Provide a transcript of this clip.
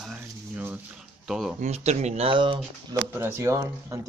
Años, todo. Hemos terminado la operación.